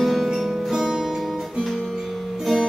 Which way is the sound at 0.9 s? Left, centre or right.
Centre.